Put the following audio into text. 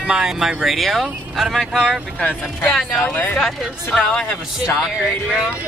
My radio out of my car because I'm trying to sell it. He's got his, So now I have a stock radio.